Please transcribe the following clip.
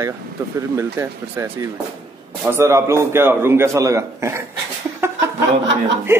तो फिर मिलते हैं फिर से ऐसे ही वीडियो। हाँ सर, आप लोगों को क्या रूम कैसा लगा? बहुत बढ़िया।